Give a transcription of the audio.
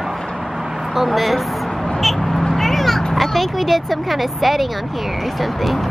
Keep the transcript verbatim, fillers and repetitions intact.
On this. I think we did some kind of setting on here or something.